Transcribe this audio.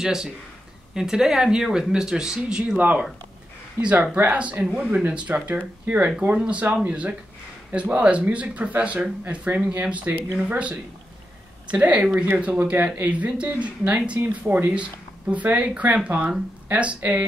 Jesse, and today I'm here with Mr. C.G. Lauer. He's our brass and woodwind instructor here at Gordon LaSalle Music, as well as music professor at Framingham State University. Today we're here to look at a vintage 1940s Buffet Crampon SA.